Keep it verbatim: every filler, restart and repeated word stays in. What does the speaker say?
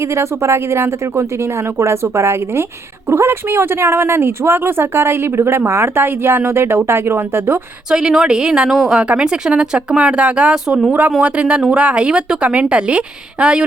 ಹೇಗಿದ್ದೀರಾ? ಸೂಪರ್ ಆಗಿದ್ದೀರಾ ಅಂತ ತಿಳ್ಕೊತೀನಿ. ನಾನು ಕೂಡ ಸೂಪರ್ ಆಗಿದ್ದೀನಿ. ಗೃಹಲಕ್ಷ್ಮಿ ಯೋಜನೆ ಹಣವನ್ನು ನಿಜವಾಗ್ಲೂ ಸರ್ಕಾರ ಇಲ್ಲಿ ಬಿಡುಗಡೆ ಮಾಡ್ತಾ ಇದೆಯಾ ಅನ್ನೋದೇ ಡೌಟ್ ಆಗಿರುವಂಥದ್ದು. ಸೊ ಇಲ್ಲಿ ನೋಡಿ, ನಾನು ಕಮೆಂಟ್ ಸೆಕ್ಷನನ್ನು ಚೆಕ್ ಮಾಡಿದಾಗ, ಸೊ ನೂರ ಮೂವತ್ತರಿಂದ ನೂರ ಐವತ್ತು ಕಮೆಂಟಲ್ಲಿ ಇವ್ರು.